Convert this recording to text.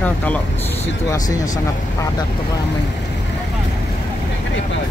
Kalau situasinya sangat padat, ramai.